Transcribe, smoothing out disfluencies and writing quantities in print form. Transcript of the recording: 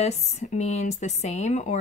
This means the same or